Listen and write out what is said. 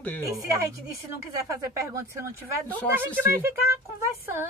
E se a gente não quiser fazer pergunta, se não tiver dúvida, a gente vai ficar conversando.